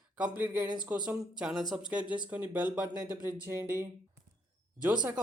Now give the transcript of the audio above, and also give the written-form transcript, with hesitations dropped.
Complete guidance కోసం channel subscribe చేసుకొని bell button అయితే ప్రెస్ చేయండి. జోసాక.